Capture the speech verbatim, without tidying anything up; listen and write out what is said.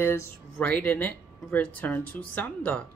Is right in it, return to sender.